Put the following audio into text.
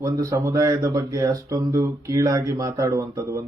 ಒಂದು ಸಮುದಾಯದ ಬಗ್ಗೆ ಅಷ್ಟೊಂದು ಕೀಳಾಗಿ ಮಾತಾಡುವಂಥದ್ದು.